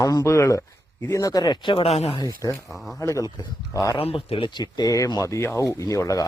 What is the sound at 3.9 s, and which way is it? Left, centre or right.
Speech, left.